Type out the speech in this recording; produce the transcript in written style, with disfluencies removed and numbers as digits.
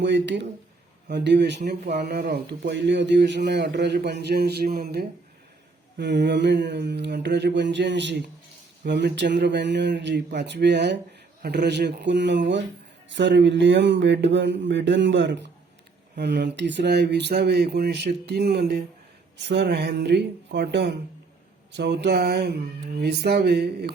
मुंबईतील अधिवेशने पाहणार आहोत. पहिले अधिवेशन आहे 1885मध्ये, 1885 रमेशचंद्र बॅनर्जी. पाचवे आहे 1889 सर विल्यम बेडनबर्ग आणि तिसरा आहे 20वे 1903मध्ये sir Henry cotton. चौथा आहे 20वे.